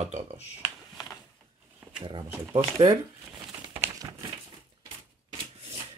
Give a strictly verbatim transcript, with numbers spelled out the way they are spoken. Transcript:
Todos. Cerramos el póster.